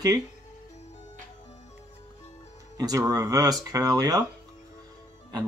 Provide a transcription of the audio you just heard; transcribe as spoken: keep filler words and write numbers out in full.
Into reverse Kirlia. And